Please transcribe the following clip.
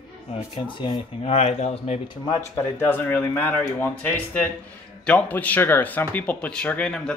I can't see anything. All right, that was maybe too much, but it doesn't really matter. You won't taste it. Don't put sugar. Some people put sugar in them.